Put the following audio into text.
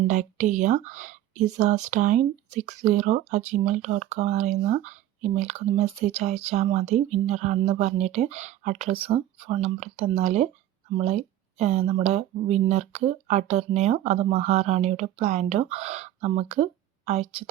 Contact ചെയ്യുക. isasstein60@gmail.com പറയുന്ന ഇമെയിൽക്കൊന്ന് message അയച്ചാൽ മതി. വിന്നറാണെന്ന് പറഞ്ഞിട്ട് അഡ്രസ്സും ഫോൺ നമ്പറും തന്നാൽ നമ്മൾ നമ്മുടെ വിന്നർക്ക് അടർണയോ അതോ മഹാറാണിയുടെ പ്ലാന്റോ നമുക്ക് അയച്ചു.